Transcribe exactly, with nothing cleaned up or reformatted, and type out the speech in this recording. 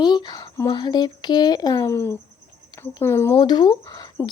মহাদেবকে মধু।